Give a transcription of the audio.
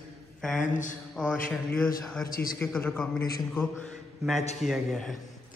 Fans और chandeliers, हर चीज़ के colour combination को मैच किया गया है।